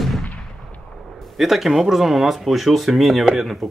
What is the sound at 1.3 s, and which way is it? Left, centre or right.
Speech, centre.